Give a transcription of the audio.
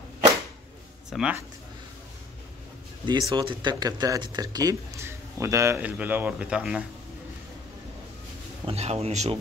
سمحت، دي صوت التكة بتاعة التركيب، وده ال blower بتاعنا، ونحاول نشوف.